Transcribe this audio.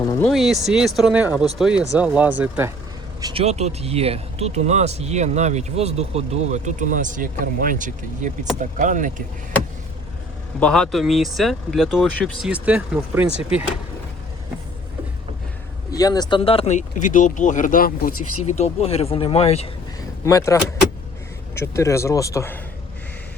Ну і з цієї сторони або з тої залазите. Що тут є? Тут у нас є навіть воздуходуви, тут у нас є карманчики, є підстаканники. Багато місця для того, щоб сісти. Ну, в принципі, я не стандартний відеоблогер, да? Бо ці всі відеоблогери, вони мають метра 4 зросту.